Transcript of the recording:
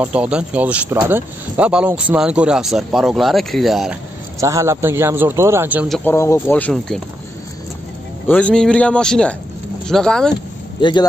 Ortoqdan yozishib turadi va balon qismlarini ko'ryapsizlar, poroglari, krilari. Saharlabdan kelganimiz o'rtoqlar, ancha muncha qorong'u bo'lib qolishi mumkin. O'zi minib yurgan mashina. Shunaqami?